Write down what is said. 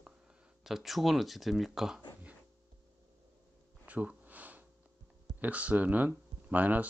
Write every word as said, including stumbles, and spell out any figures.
자, 축은 어찌 됩니까? 축 x는 마이너스.